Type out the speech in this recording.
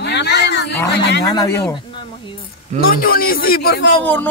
Ah, mañana, viejo. No hemos ido. No, Johnny, sí, por favor, no.